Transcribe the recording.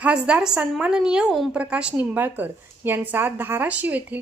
खासदार सन्माननीय ओमप्रकाश निंबाळकर यांचा धाराशिव येथील.